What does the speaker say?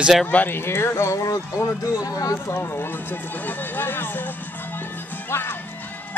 Is everybody here? No, I wanna do it with my new phone. I wanna take a video. Wow. Wow.